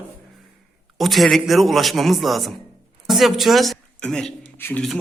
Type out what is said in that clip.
O terliklere ulaşmamız lazım. Nasıl yapacağız? Ömer, şimdi bizim